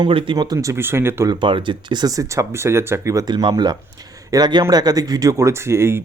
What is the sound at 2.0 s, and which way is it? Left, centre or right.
Speech, right.